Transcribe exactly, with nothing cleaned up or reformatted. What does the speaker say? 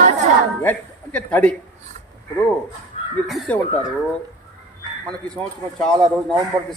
Wet అంటే తడి. ఇప్పుడు మీరు చూసే ఉంటారు, మనకి ఈ సంవత్సరం చాలా రోజు నవంబర్.